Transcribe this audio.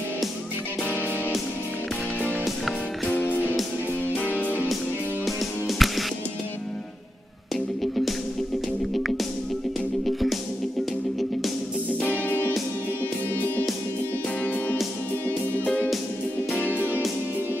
(no speech)